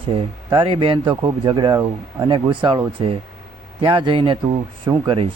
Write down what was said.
છે. તારી બેન તો ખૂબ ઝઘડાળુ અને ગુસ્સાળુ છે, ત્યાં જઈને તું શું કરીશ?